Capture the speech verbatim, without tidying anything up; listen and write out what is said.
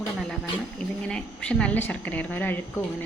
കൂടെ നല്ലതാണ് ഇതിങ്ങനെ. പക്ഷെ നല്ല ശർക്കരയായിരുന്നു, ഒരു അഴുക്കവും ഇങ്ങനെ.